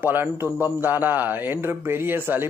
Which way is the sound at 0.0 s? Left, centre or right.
Right.